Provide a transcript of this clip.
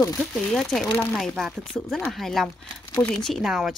Thưởng thức cái chè ô long này và thực sự rất là hài lòng. Cô chú anh chị nào mà